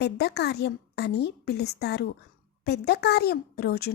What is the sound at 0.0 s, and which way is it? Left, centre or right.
Speech, left.